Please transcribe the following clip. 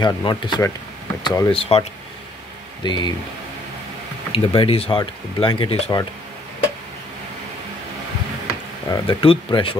Hard not to sweat. It's always hot. The bed is hot. The blanket is hot. The toothbrush.